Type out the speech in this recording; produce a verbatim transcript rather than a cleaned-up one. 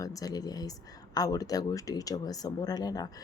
झालेली आहेस. आवडत्या गोष्टी जेव्हा समोर आल्या ना.